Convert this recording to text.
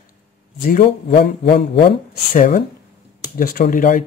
0 1 1 1 7. Just only write